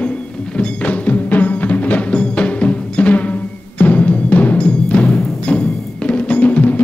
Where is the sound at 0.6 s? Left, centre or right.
Left.